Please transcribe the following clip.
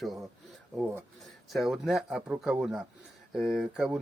О, це одне, а про кавуна. Кавун.